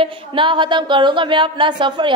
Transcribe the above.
ना ख़त्म करूँगा मैं अपना सफ़र।